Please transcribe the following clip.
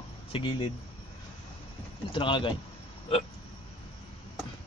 Sa gilid. Ito nakalagay.